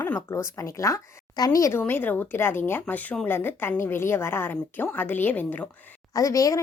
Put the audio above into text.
நம்ம க்ளோஸ் பண்ணிக்கலாம். தண்ணி எதுவுமே இதில் ஊற்றிடாதீங்க. மஷ்ரூம்லேருந்து தண்ணி வெளியே வர ஆரம்பிக்கும், அதுலேயே வெந்துடும். அது வேகிற.